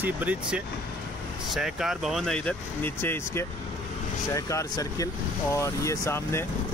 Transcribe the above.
इसी ब्रिज से सहकार भवन है इधर नीचे इसके सहकार सर्किल, और ये सामने।